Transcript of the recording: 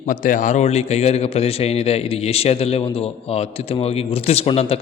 ಮತ್ತು ಹಾರೋಹಳ್ಳಿ ಕೈಗಾರಿಕಾ ಪ್ರದೇಶ ಏನಿದೆ, ಇದು ಏಷ್ಯಾದಲ್ಲೇ ಒಂದು ಅತ್ಯುತ್ತಮವಾಗಿ ಗುರುತಿಸ್ಕೊಂಡಂಥ.